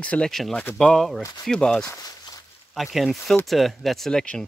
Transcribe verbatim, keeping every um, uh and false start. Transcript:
Selection, like a bar or a few bars, I can filter that selection.